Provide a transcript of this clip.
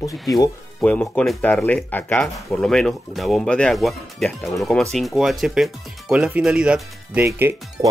Positivo, podemos conectarle acá por lo menos una bomba de agua de hasta 1,5 HP con la finalidad de que